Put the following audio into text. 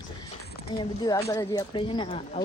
અહીંયા બધું આગળ હજી આપણે છે ને.